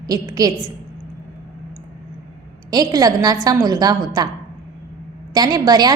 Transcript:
इतकेच. एक लग्नाचा मुलगा होता. त्याने बऱ्याच.